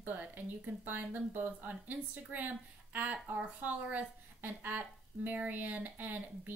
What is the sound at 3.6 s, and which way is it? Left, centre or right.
Speech, right.